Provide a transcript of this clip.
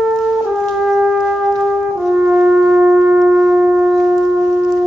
(no speech)